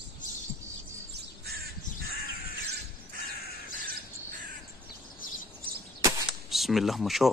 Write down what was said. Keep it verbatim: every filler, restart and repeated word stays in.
بسم الله ما شاء.